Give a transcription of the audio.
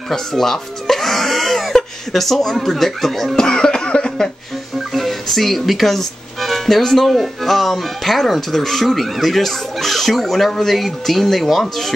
Press left. They're so unpredictable. See, because there's no pattern to their shooting. They just shoot whenever they deem they want to shoot.